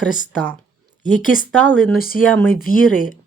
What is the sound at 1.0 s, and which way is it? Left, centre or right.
Speech, left.